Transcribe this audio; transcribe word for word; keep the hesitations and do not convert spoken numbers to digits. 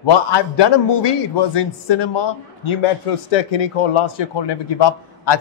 Well, I've done a movie. It was in cinema, New Metro Ster-Kinekor last year called Never Give Up. I